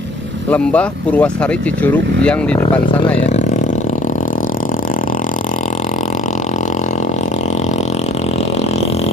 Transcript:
Lembah Purwasari Cicurug yang di depan sana ya.